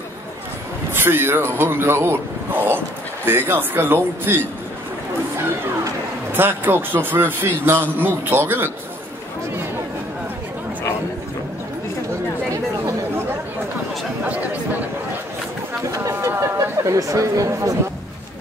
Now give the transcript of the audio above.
400 år. Ja, det är ganska lång tid. Tack också för det fina mottagandet. Ska ni se.